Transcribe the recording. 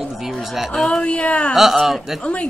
The viewers that, though. Oh, yeah. Uh-oh. Oh my.